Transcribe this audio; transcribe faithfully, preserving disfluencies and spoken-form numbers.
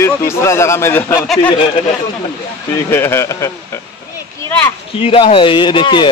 दूसरा जगह में जाना, ठीक है ठीक है। खीरा खीरा है ये देखिए।